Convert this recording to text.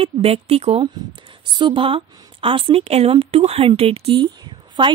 व्यक्ति को सुबह आर्सेनिक एल्बम 200 की 5